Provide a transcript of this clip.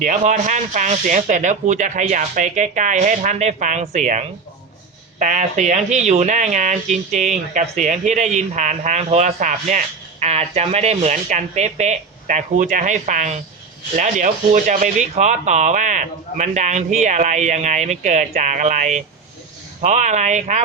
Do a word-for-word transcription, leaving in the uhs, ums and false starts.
เดี๋ยวพอท่านฟังเสียงเสร็จแล้วครูจะขยับไปใกล้ๆให้ท่านได้ฟังเสียง แต่เสียงที่อยู่หน้างานจริงๆกับเสียงที่ได้ยินผ่านทางโทรศัพท์เนี่ยอาจจะไม่ได้เหมือนกันเป๊ะๆแต่ครูจะให้ฟังแล้วเดี๋ยวครูจะไปวิเคราะห์ต่อว่ามันดังที่อะไรยังไงมันเกิดจากอะไร เพราะอะไรครับ